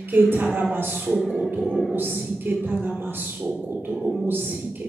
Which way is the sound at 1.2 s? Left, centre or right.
Centre.